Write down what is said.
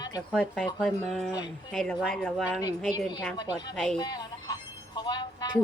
ก็ค่อยไปค่อยมา ให้ระมัดระวัง ให้เดินทางปลอดภัย เพราะว่า